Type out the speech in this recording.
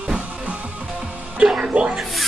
Die what?